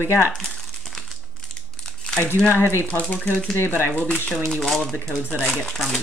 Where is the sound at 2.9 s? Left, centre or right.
Left.